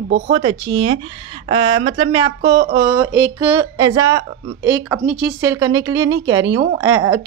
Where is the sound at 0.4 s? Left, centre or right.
Centre.